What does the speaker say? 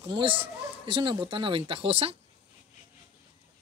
Como es una botana ventajosa.